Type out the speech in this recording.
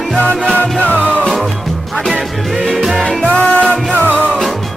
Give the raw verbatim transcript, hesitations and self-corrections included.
No, no, no, I can't believe that. No, no.